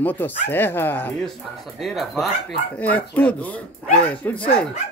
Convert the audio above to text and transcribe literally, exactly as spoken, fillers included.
Motosserra. Isso, roçadeira, V A P. É, tudo. É, tudo isso aí.